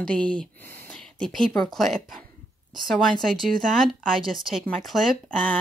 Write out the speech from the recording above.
The paper clip. So once I do that, I just take my clip and